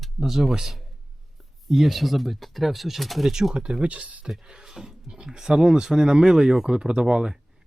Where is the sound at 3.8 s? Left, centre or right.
Right.